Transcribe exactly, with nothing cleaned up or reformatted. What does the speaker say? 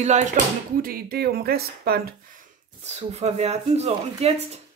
Vielleicht auch eine gute Idee, um Restband zu verwerten. So, und jetzt